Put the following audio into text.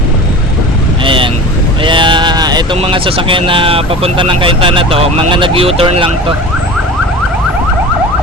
Ayan. Kaya itong mga sasakyan na papunta ng Cainta na to, mga nag-U-turn lang to.